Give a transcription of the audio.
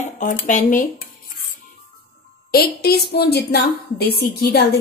और पैन में 1 टीस्पून जितना देसी घी डाल देंगे।